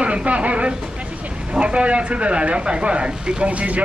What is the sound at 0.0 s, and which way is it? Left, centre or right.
Speech, right.